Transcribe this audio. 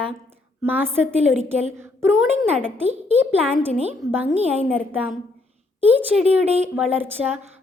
മാസത്തിലൊരിക്കൽ പ്രൂണിംഗ് നടത്തി ഈ പ്ലാന്റിനെ ഭംഗിയായി നിർത്താം. ഈ ചെടിയുടെ വളർച്ച.